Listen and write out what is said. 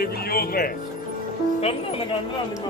Piglio tre. Camminando, camminando.